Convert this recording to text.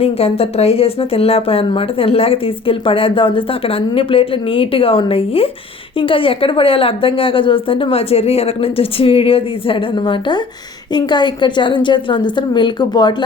ఇంకెంత ట్రై చేసినా తినలేకపోయాను అనమాట. తినలేక తీసుకెళ్ళి పడేద్దామని చూస్తే అక్కడ అన్ని ప్లేట్లు నీట్గా ఉన్నాయి. ఇంకా అది ఎక్కడ పడేయాలో అర్థం కాక చూస్తుంటే మా చెర్రీ వెనక నుంచి వచ్చి వీడియో తీశాడు అనమాట. ఇంకా ఇక్కడ చరణ్ చేతిలో చూస్తే మిల్క్ బాటిల్.